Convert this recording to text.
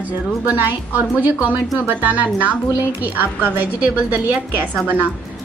ज़रूर बनाएं और मुझे कमेंट में बताना ना भूलें कि आपका वेजिटेबल दलिया कैसा बना।